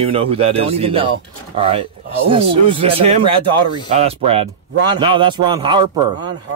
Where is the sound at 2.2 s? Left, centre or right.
Centre.